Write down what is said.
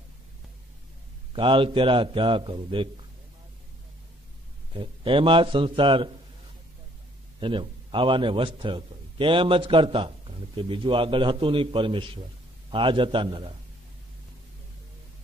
કાલ તેરા ક્યાં કરું દેખ. એમાં સંસાર એને આવાને વશ થયો હતો. કેમ જ કરતા, કારણ કે બીજું આગળ હતું નહીં પરમેશ્વર, આ જ હતા નરા.